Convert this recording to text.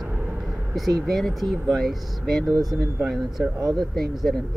You see, vanity, vice, vandalism, and violence are all the things that an